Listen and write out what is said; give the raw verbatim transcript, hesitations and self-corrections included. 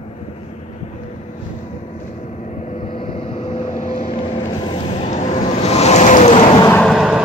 (no speech)